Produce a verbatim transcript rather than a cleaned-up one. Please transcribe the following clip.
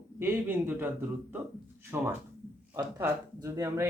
এই বিন্দুটার দূরত্ব সমান। অর্থাৎ যদি আমরা